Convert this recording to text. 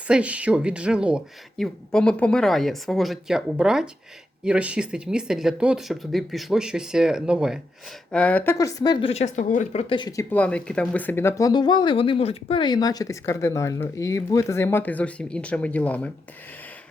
Все, що віджило і помирає свого життя, убрать і розчистить місце для того, щоб туди пішло щось нове. Також смерть дуже часто говорить про те, що ті плани, які там ви собі напланували, вони можуть переіначитись кардинально і будете займатися зовсім іншими ділами.